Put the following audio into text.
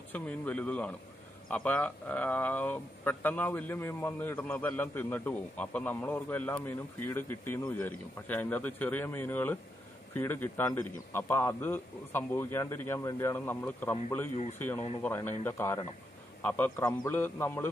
മീൻ വലുത് കാണും. അപ്പൊ പെട്ടെന്ന് ആ വലിയ മീൻ വന്ന് ഇടുന്നതെല്ലാം തിന്നിട്ട് പോകും. അപ്പൊ നമ്മളോർക്കും എല്ലാ മീനും ഫീഡ് കിട്ടിയെന്ന് വിചാരിക്കും. പക്ഷെ അതിന്റെ അകത്ത് ചെറിയ മീനുകൾ ഫീഡ് കിട്ടാണ്ടിരിക്കും. അപ്പൊ അത് സംഭവിക്കാണ്ടിരിക്കാൻ വേണ്ടിയാണ് നമ്മൾ ക്രമ്പിൾ യൂസ് ചെയ്യണമെന്ന് പറയുന്നതിന്റെ കാരണം. അപ്പൊ ക്രമ്പിള് നമ്മൾ